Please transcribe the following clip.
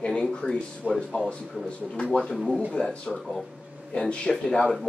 and increase what is policy permissible? Do we want to move that circle and shift it out of